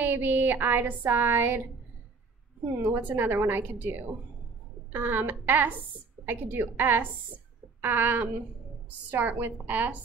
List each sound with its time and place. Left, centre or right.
0.0 s a woman's voice: right
2.8 s a woman's voice: right